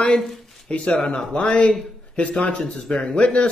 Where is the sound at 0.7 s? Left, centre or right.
Left.